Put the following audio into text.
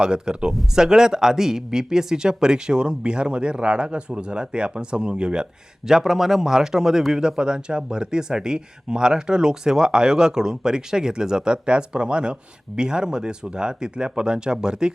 स्वागत करतो. सगळ्यात आधी बीपीएससीच्या परीक्षेवरून बिहारमध्ये राडा का सुरू झाला ते आपण समजून घेऊयात. ज्याप्रमाणे महाराष्ट्रामध्ये विविध पदांच्या भरतीसाठी महाराष्ट्र लोकसेवा आयोगाकडून परीक्षा घेतल्या जातात, त्याचप्रमाणे बिहारमध्ये सुद्धा तिथल्या पदांच्या भरती.